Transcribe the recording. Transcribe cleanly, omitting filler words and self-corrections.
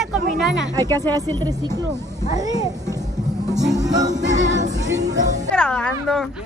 Con mi nana. Hay que hacer así el triciclo. Grabando.